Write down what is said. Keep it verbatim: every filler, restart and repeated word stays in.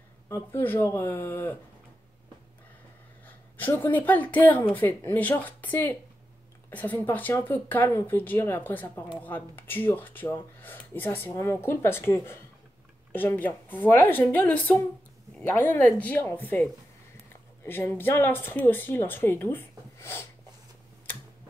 Un peu genre... Euh... Je ne connais pas le terme en fait, mais genre, tu sais, ça fait une partie un peu calme, on peut dire, et après ça part en rap dur, tu vois. Et ça, c'est vraiment cool parce que j'aime bien. Voilà, j'aime bien le son. Il n'y a rien à dire en fait. J'aime bien l'instru aussi, l'instru est douce.